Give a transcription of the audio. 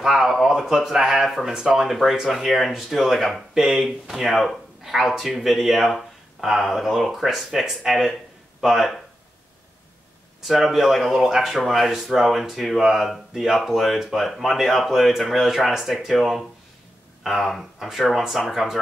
Compile all the clips that I have from installing the brakes on here and just do like a big, you know, how-to video, like a little ChrisFix edit. But so that'll be like a little extra one I just throw into the uploads. But Monday uploads, I'm really trying to stick to them. I'm sure once summer comes around,